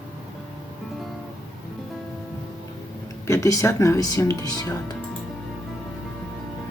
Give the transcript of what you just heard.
50 на 80.